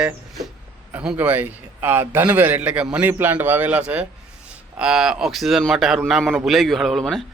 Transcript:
શું કહેવાય, આ ધનવેલ એટલે કે મની પ્લાન્ટ વાવેલા છે. આ ઓક્સિજન માટે સારું નામ મને ભૂલાઈ ગયું હળવળ મને.